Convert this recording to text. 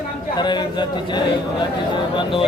ठराविक जातीचे बांधव.